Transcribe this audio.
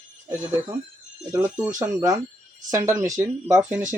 এই যে দেখুন, এটা হলো তুলসান brand centre machine বা ফিনিশিং।